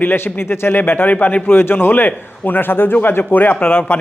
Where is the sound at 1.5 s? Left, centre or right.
Left.